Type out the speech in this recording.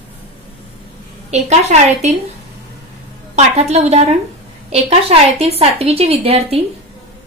एका शाळेतील पाठातलं उदाहरण, एका शाळेतील सातवीचे विद्यार्थी.